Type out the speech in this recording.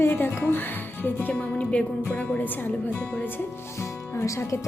এই দেখো, এইদিকে মামুনি বেগুন পোড়া করেছে, আলু ভাতে করেছে, আর শাকের।